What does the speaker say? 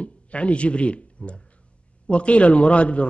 يعني جبريل. نعم. وقيل المراد.